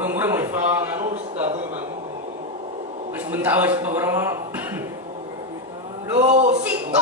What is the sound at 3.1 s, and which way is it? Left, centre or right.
A man's voice, centre.